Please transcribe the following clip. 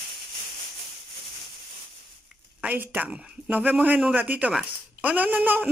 Ahí estamos. Nos vemos en un ratito más. Oh, no, no, no.